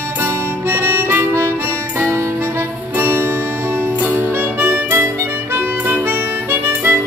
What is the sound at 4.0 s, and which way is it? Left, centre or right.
Harmonica, right.